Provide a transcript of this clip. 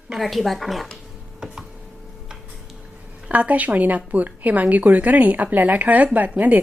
मराठी बातम्या. आकाशवाणी नागपूर. हेमांगी कुलकर्णी आपल्याला ठळक बातम्या देत.